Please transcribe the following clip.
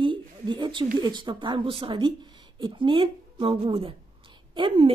دي H ودي H. طب تعال نبص على دي، 2 موجودة. M.